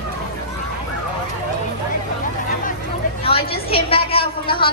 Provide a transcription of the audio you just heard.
Now I just came back out from the